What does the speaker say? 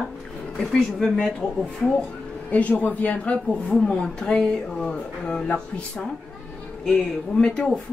Et puis je vais mettre au four et je reviendrai pour vous montrer la cuisson. Et vous mettez au four.